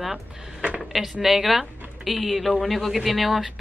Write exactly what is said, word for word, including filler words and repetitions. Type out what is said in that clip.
Es negra y lo único que tiene es